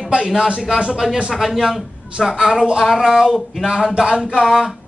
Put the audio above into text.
Pa, inaasikaso ka niya sa araw-araw, hinahandaan ka.